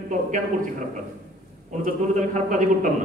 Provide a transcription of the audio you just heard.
কেন করছি খারাপ কাজ? অনুতপ্ত হলে তো আমি খারাপ কাজই করতাম না।